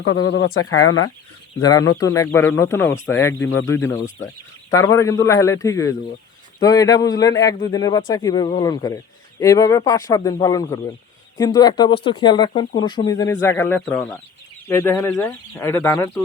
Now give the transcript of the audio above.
কত কত বাচ্চা খায়ও না, যারা নতুন, একবারে নতুন অবস্থায়, একদিন বা দুই দিন অবস্থায়, তারপরে কিন্তু লাহে লাহে ঠিক হয়ে যাবো। তো এটা বুঝলেন 1-2 দিনের বাচ্চা কীভাবে পালন করে। এইভাবে 5-7 দিন পালন করবেন। কিন্তু একটা বস্তু খেয়াল রাখবেন, কোনো সময় জানি জায়গা লেতরাও না। এই দেখেন, এই যে এটা ধানের।